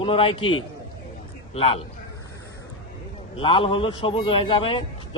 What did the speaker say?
পুনরায় কি লাল, লাল হলুদ সবুজ হয়ে যাবে।